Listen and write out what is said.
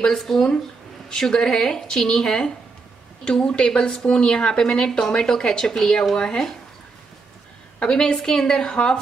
Tablespoon sugar है, चीनी है। 2 टेबलस्पून यहाँ पे मैंने टोमेटो केचप लिया हुआ है। अभी मैं इसके अंदर हाफ